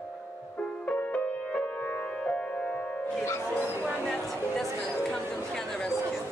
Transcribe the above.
I met Desmond, Camden Piano Rescue.